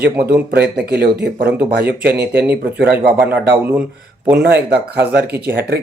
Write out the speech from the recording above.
भाजपमधून प्रयत्न केले होते, परंतु भाजपच्या नेत्यांनी पृथ्वीराज बाबांना डावलून पुन्हा एकदा खासदारकीची हॅट्रिक.